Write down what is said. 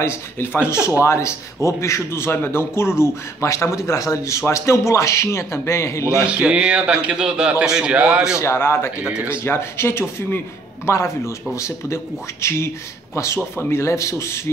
Ele faz o Soares, o bicho do zóio, meu Deus, um cururu. Mas tá muito engraçado ele de Soares. Tem o Bolachinha também, a relíquia. Bolachinha daqui da TV Diário. Do Ceará, daqui da TV Diário. Gente, é um filme maravilhoso para você poder curtir com a sua família. Leve seus filhos.